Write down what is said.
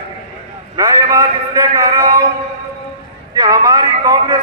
मैं ये बात इसलिए कह रहा हूं कि हमारी कांग्रेस।